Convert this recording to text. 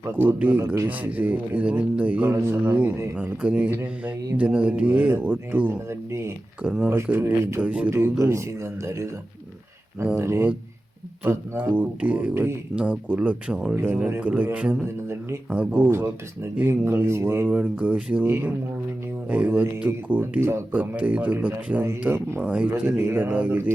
ಕೋಟಿ ಗಳಿಸಿದೆ. ಇದರಿಂದ ಈ ಮೂವಿಯು ನಾಲ್ಕನೇ ದಿನದಲ್ಲಿಯೇ ಒಟ್ಟು ಕರ್ನಾಟಕದಲ್ಲಿ ಗಳಿಸಿರುವುದು 40 ಕೋಟಿ 54 ಲಕ್ಷ world net collection ಹಾಗೂ ಈ movie world wide ಗಳಿಸಿರುವುದು 50 ಕೋಟಿ 25 ಲಕ್ಷ ಅಂತ ಮಾಹಿತಿ ನೀಡಲಾಗಿದೆ.